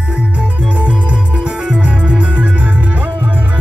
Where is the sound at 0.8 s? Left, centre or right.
Right.